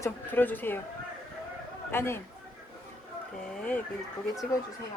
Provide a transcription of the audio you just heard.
좀 들어주세요. 따님. 네, 여기 이쁘게 찍어주세요.